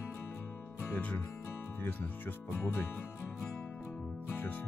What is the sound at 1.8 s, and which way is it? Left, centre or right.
Speech, left.